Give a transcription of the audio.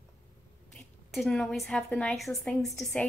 They didn't always have the nicest things to say.